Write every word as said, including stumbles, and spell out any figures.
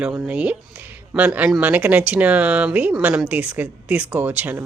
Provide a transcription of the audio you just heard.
ఉన్నాయి. మన అండ్ మనకు నచ్చినవి మనం తీసుకు తీసుకోవచ్చు అన్నమాట.